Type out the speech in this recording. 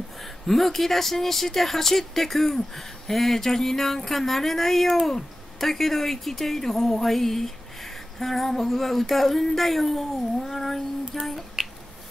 むき出しにして走ってく。兵者になんかなれないよ。だけど生きている方がいい。僕は歌うんだよ。